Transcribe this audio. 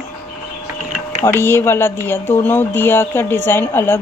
और ये वाला दिया, दोनों दिया का डिज़ाइन अलग।